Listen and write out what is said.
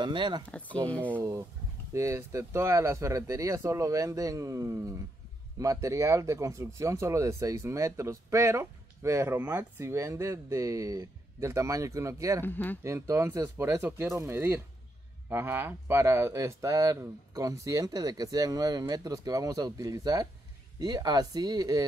Manera, como todas las ferreterías solo venden material de construcción solo de 6 metros, pero Ferromax sí vende del tamaño que uno quiera. Entonces por eso quiero medir, ajá, para estar consciente de que sean 9 metros que vamos a utilizar, y así.